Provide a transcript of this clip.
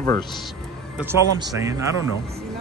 That's all I'm saying. I don't know.